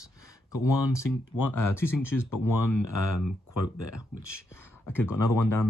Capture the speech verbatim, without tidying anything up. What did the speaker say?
Got one, one uh, two signatures, but one um, quote there, which I could have got another one down.